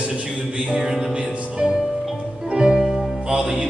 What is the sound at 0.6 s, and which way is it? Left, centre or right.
Music, right.